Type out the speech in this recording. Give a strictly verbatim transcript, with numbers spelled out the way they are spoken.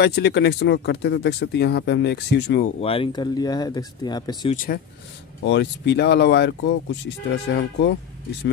चलिए कनेक्शन को करते हैं। तो देख सकते हैं यहाँ पे हमने एक स्विच में वायरिंग कर लिया है। देख सकते हैं यहाँ पे स्विच है और इस पीला वाला वायर को कुछ इस तरह से हमको इसमें।